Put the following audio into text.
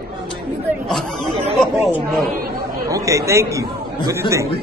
Oh, no. Okay, thank you. What do you think?